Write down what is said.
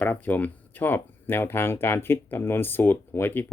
รับชมชอบแนวทางการคิดคำนวณสูตรหวยที่